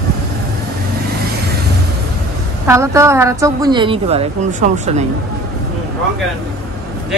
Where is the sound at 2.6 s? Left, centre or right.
Centre.